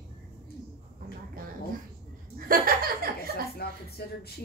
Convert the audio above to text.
I'm not gonna. I guess that's not considered cheating.